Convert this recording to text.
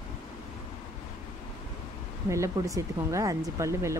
வெள்ளைப்பூடு சேர்த்துக்கோங்க. 5 பல் வெள்ளை.